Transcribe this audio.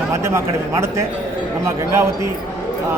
ಮಾಧ್ಯಮ ಅಕಾಡೆಮಿ ಮಾಡುತ್ತೆ. ನಮ್ಮ ಗಂಗಾವತಿ.